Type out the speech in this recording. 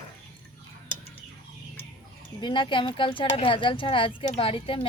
বিনা chemical ছাড়া, ভেজাল ছাড়া আজকে বাড়িতে।